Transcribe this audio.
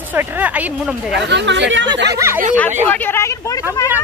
Sweater आइन मुनुम धेरै। Body और आइन बॉडी।